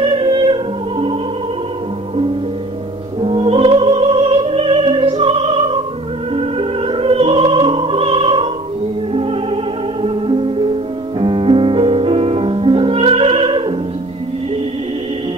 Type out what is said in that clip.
(no speech)